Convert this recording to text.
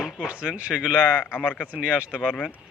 করছেন সেগুলা আমার কাছে নিয়ে আসতে পারবেন।